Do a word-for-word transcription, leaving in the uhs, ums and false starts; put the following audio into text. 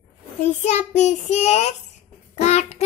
ऐसा पीसेस काट।